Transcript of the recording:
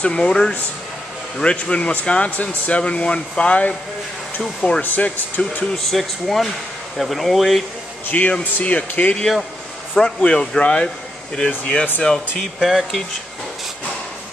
Motors, Richmond, Wisconsin, 715-246-2261. Have an 08 GMC Acadia front wheel drive. It is the SLT package.